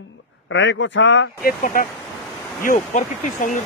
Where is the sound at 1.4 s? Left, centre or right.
Left.